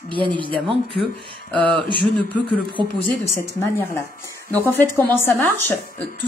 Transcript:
Bien évidemment que je ne peux que le proposer de cette manière-là. Donc en fait, comment ça marche? Tout